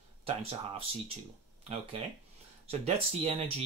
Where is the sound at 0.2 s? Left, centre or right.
Centre.